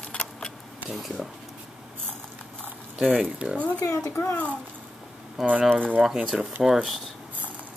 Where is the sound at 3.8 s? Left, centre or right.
Left.